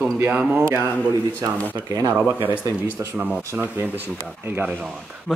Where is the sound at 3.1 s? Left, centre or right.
Right.